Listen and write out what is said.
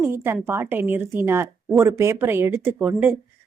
தன் பாட்டை நிறுத்தினார். ஒரு பேப்பரை எடுத்துக்கொண்டு.